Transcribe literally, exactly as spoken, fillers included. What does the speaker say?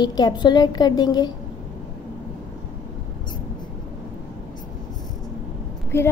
एक capsule add कर देंगे। फिर।